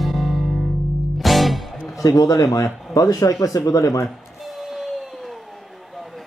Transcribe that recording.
Ser gol da Alemanha. Pode deixar aí que vai ser gol da Alemanha.